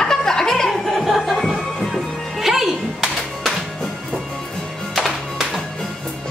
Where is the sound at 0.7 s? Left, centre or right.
Centre.